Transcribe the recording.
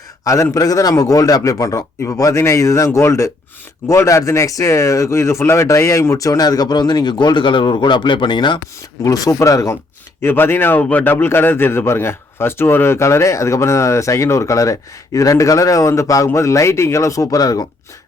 அதன் பிறகு தான் நம்ம கோல்டு அப்ளை பண்ணுறோம். இப்போ பார்த்தீங்கன்னா இதுதான் கோல்டு. கோல்டு அடுத்து நெக்ஸ்ட்டு இது ஃபுல்லாகவே ட்ரை ஆகி முடிச்ச உடனே அதுக்கப்புறம் வந்து நீங்கள் கோல்டு கலர் ஒரு கூட அப்ளை பண்ணிங்கன்னா உங்களுக்கு சூப்பராக இருக்கும். இது பார்த்தீங்கன்னா இப்போ டபுள் கலர் தெரியுது பாருங்கள். ஃபஸ்ட்டு ஒரு கலரு, அதுக்கப்புறம் செகண்ட் ஒரு கலரு. இது ரெண்டு கலரை வந்து பார்க்கும்போது லைட்டிங்கெல்லாம் சூப்பராக இருக்கும்.